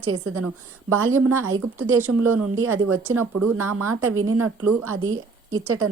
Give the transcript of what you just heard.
చేసెదను. బాల్యమున ఐగుప్తు దేశములో నుండి అది వచ్చినప్పుడు నా మాట వినినట్లు అది ఇచ్చట.